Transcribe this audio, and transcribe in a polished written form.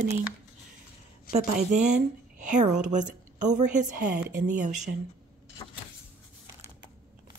But by then, Harold was over his head in the ocean.